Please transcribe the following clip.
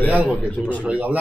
De algo que tú no has oído hablar.